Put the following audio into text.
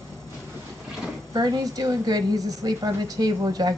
Bernie's doing good. He's asleep on the table. Jack.